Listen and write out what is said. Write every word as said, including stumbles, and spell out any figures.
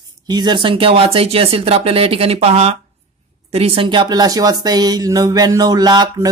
ही जर संख्या वाचायची असेल तर आपल्याला या ठिकाणी पहा, तर ही संख्या आपल्याला अशी वाचता येईल, नव्याण्णव लाख.